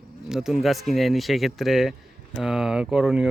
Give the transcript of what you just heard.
নতুন গাছ কিনে আনি, সেক্ষেত্রে করণীয়।